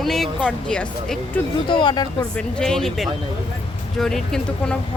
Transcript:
অনেক গর্জিয়াস। একটু দ্রুত অর্ডার করবেন, যেই নেবেন। জরির কিন্তু কোনো।